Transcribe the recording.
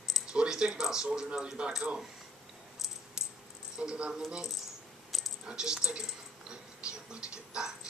So what do you think about, soldier, now that you're back home? Think about my mates. Not just thinking about it, right? You can't wait to get back.